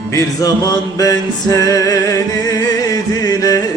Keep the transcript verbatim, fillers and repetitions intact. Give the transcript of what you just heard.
Bir zaman ben seni dile.